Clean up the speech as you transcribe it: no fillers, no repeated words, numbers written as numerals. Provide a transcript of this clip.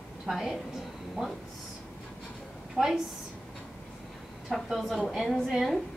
Tie it once, twice, tuck those little ends in.